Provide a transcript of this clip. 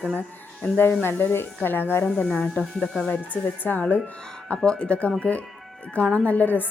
എന്തായാലും നല്ലൊരു കലാകാരൻ തന്നെയാണ് കേട്ടോ ഇതൊക്കെ വരച്ച് വെച്ച ആൾ. അപ്പോൾ ഇതൊക്കെ നമുക്ക് കാണാൻ നല്ല രസം.